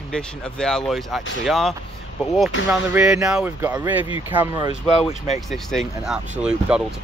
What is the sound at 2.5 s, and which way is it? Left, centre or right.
Speech, left.